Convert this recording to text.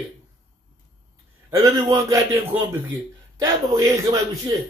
And maybe one goddamn corn biscuit. That motherfucker ain't come out with shit.